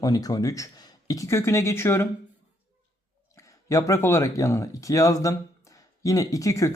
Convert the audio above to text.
12, 13. 2 köküne geçiyorum. Yaprak olarak yanına 2 yazdım. Yine 2 kök.